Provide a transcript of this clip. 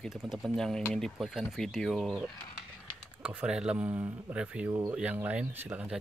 Bagi teman-teman yang ingin dibuatkan video cover helm review yang lain, silahkan saja.